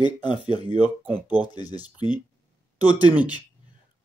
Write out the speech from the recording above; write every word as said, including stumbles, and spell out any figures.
Inférieur comporte les esprits totémiques.